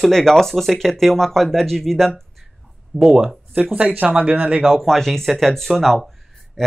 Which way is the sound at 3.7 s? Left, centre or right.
Right.